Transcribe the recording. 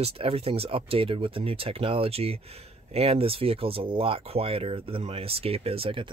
Just everything's updated with the new technology, and this vehicle is a lot quieter than my Escape is. I got the